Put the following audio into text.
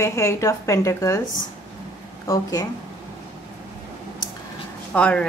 Eight of Pentacles, okay.